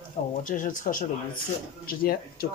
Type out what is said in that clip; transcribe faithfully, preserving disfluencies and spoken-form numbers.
哦，我这是测试了一次，直接就。